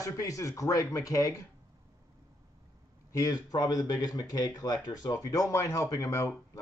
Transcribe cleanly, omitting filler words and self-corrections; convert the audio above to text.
Masterpiece is Greg McKegg. He is probably the biggest McKegg collector, so if you don't mind helping him out,